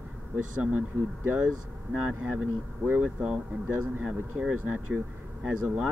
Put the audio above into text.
with someone who does not have any wherewithal and doesn't have a care is not true, has a lot.